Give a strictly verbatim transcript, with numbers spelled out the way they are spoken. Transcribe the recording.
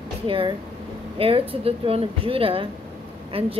Here, heir to the throne of Judah, and.